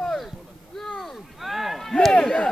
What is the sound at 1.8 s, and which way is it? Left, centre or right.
Speech, centre.